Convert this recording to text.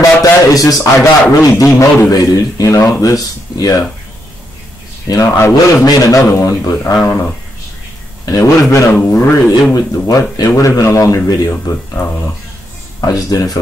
About that. It's just I got really demotivated, you know, this, yeah. You know, I would have made another one, but I don't know. And it would have been a longer video, but I don't know. I just didn't feel